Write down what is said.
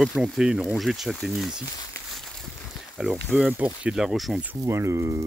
Replanter une rangée de châtaigniers ici. Alors peu importe qu'il y ait de la roche en dessous, hein, le